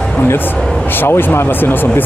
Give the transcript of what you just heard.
Und jetzt schaue ich mal, was hier noch so ein bisschen